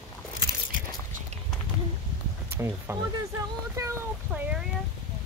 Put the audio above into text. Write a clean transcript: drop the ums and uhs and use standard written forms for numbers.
You're funny. Oh, there's a little play area.